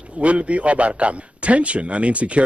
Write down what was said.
Will be overcome. Tension and insecurity.